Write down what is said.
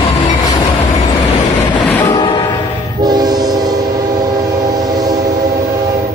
(no speech)